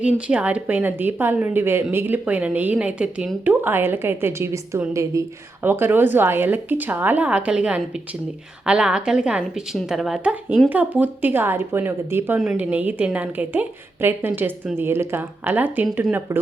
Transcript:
వెలిగించి ఆరిపోయిన దీపాల నుండి మిగిలిపోయిన నెయ్యినైతే తింటూ ఆ ఎలకైతే జీవిస్తూ ఉండేది. ఒకరోజు ఆ ఎలక్కి చాలా ఆకలిగా అనిపించింది. అలా ఆకలిగా అనిపించిన తర్వాత ఇంకా పూర్తిగా ఆరిపోయిన ఒక దీపం నుండి నెయ్యి తినడానికైతే ప్రయత్నం చేస్తుంది ఎలుక. అలా తింటున్నప్పుడు.